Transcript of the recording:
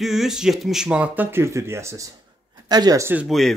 270 manatdan kredit ödəyəsiniz. Əgər siz bu evi